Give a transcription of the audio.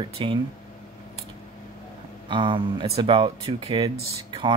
13. It's about two kids,